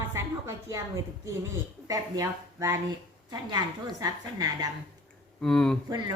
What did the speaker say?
สันเขาก็เคลียร์มือตะกี้นี่แป๊บเดียวบานี้ฉันยานโทรศัพท์ฉันหน้าดำ อืม เพิ่น